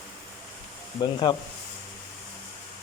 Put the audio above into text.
เบิ่งครับ